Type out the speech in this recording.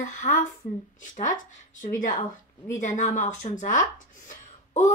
Hafenstadt, so wie der Name auch schon sagt.